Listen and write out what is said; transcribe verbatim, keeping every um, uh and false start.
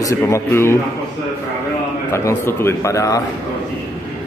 Si pamatuju, takhle to tu vypadá.